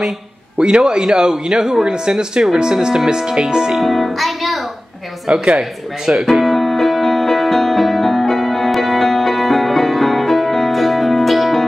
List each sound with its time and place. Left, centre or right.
0.6 s speech: right
3.7 s speech: centre
5.3 s speech: right
6.1 s music: centre